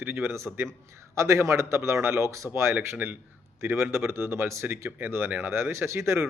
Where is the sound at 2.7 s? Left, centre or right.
Right.